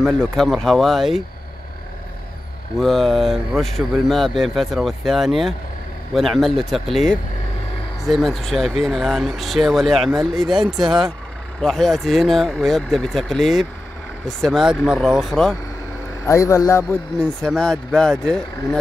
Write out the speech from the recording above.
نعمل له كمر هوائي ونرشه بالماء بين فترة والثانية ونعمل له تقليب. زي ما أنتم شايفين الآن الشيول يعمل. إذا انتهى راح يأتي هنا ويبدأ بتقليب السماد مرة أخرى. أيضا لابد من سماد بادئ من.